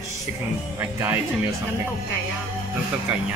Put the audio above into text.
She can like guide to me or something. น้ำตกไก่ย่าง น้ำตกไก่ย่าง.